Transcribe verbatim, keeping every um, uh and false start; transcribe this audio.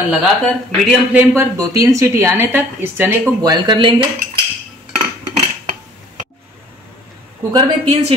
लगाकर medium flame पर दो तीन सीटी आने तक इस चने को बॉयल कर लेंगे। कुकर में तीन सीटी।